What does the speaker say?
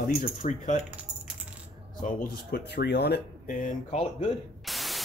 These are pre-cut, so we'll just put 3 on it and call it good.